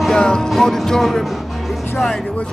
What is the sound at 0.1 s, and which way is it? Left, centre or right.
Music, centre.